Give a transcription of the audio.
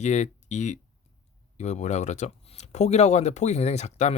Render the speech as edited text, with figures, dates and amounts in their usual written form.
이게 이걸 뭐라 그러죠? 폭이라고 하는데 폭이 굉장히 작다면.